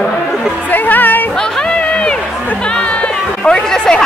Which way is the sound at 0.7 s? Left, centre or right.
Left.